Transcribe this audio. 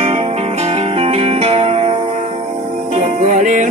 Cuộc gọi.